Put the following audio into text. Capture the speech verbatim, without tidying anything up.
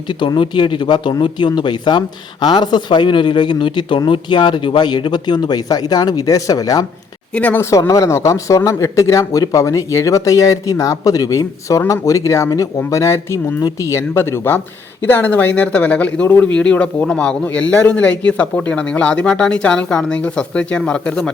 നൂറ്റി തൊണ്ണൂറ്റിയേഴ് രൂപ തൊണ്ണൂറ്റിയൊന്ന് പൈസ. R S S ഫൈവിന് ഒരു കിലോയ്ക്ക് നൂറ്റി തൊണ്ണൂറ്റിയാറ് രൂപ എഴുപത്തിയൊന്ന് പൈസ. ഇതാണ് വിദേശ വില. ഇനി നമുക്ക് സ്വർണ്ണവില നോക്കാം. സ്വർണം എട്ട് ഗ്രാം ഒരു പവന് എഴുപത്തയ്യായിരത്തി നാൽപ്പത് രൂപയും സ്വർണം ഒരു ഗ്രാമിന് ഒമ്പതിനായിരത്തി മുന്നൂറ്റി എൺപത് രൂപ. ഇതാണ് ഇന്ന് വൈകുന്നേരത്തെ വിലകൾ. ഇതോടുകൂടി വീഡിയോ ഇവിടെ പൂർണ്ണമാകുന്നു. എല്ലാവരും ഒന്ന് ലൈക്ക് ചെയ്ത് സപ്പോർട്ട് ചെയ്യണം. നിങ്ങൾ ആദ്യമായിട്ടാണ് ഈ ചാനൽ കാണുന്നതെങ്കിൽ സബ്സ്ക്രൈബ് ചെയ്യാൻ മറക്കരുത്.